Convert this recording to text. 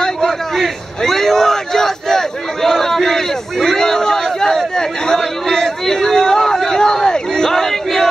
We want justice! We want peace! We want justice! We want peace! We want killing!